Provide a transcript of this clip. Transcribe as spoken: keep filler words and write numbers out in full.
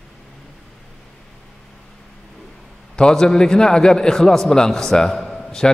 Tojirlikni agar ixlos bilan qilsa,